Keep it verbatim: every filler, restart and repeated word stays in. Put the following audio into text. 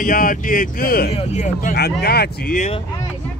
Y'all did good. Yeah, yeah, thank you. I got you, yeah.